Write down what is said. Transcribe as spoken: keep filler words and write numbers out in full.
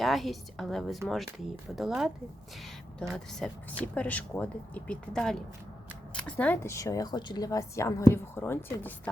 Тягість, але ви зможете її подолати, подолати все, всі перешкоди і піти далі. Знаєте що, я хочу для вас янголів-охоронців дістати.